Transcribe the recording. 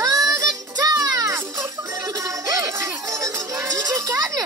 Good time! DJ Catnip.